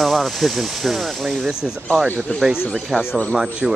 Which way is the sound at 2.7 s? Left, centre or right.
Centre.